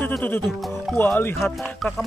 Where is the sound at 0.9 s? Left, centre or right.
Left.